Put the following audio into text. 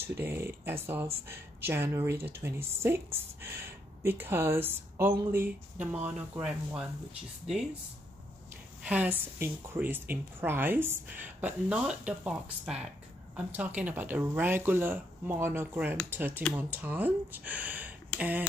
Today, as of January the 26th, because only the monogram one, which is this, has increased in price, but not the box bag. I'm talking about the regular monogram 30 Montante. And